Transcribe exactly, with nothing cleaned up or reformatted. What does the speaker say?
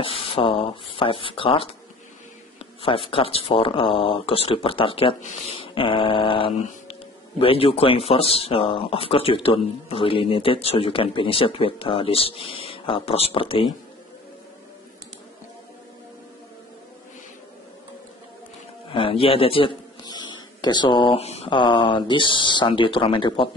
Uh, five card, five cards for uh, Ghost Reaper target, and when you going first, uh, of course you don't really need it, so you can finish it with uh, this uh, Prosperity. And yeah, that's it. Okay, so uh, this Sunday tournament report.